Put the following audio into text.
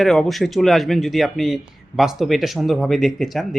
অবশ্যই চলে আসবেন যদি আপনি বাস্তবে এটা সুন্দরভাবে দেখতে চান।